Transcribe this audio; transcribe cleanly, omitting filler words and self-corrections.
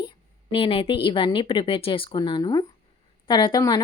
నేనైతే ఇవన్నీ ప్రిపేర్ చేసుకున్నాను. తర్వాత మనం